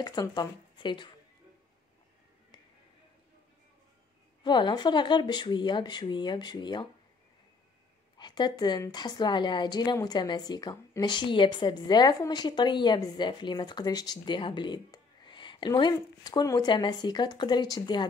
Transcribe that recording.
تنطم، c'est tout. Voilà، نفرغ غير بشوية بشوية بشوية حتى نتحصلوا على عجينه متماسكة، ماشي يابسة بزاف وماشي طرية بزاف اللي ما تقدريش تشديها باليد. المهم تكون متماسكة تقدري تشديها.